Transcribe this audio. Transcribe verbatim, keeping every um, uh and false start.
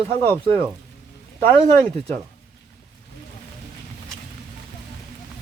상관없어요. 다른 사람이 듣잖아.